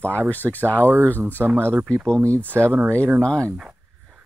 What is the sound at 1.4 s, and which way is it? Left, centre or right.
Speech, centre.